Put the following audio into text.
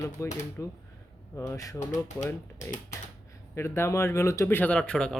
90 into 16.8, এটার দাম আসবে হলো 24,800 টাকা।